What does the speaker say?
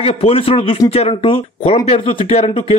పోలీసులను దూషించారంటూ, కులం పేరుతో తిట్టారంటూ కేసు.